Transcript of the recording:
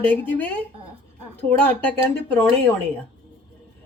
ڈگ جوے۔ تھوڑا آٹا، کہندے پروہنے آؤنے آ۔